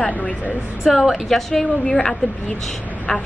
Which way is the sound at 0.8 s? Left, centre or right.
Centre.